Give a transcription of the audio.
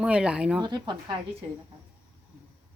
เมื่อยหลายเนาะ นวดให้ผ่อนคลายเฉยๆนะคะ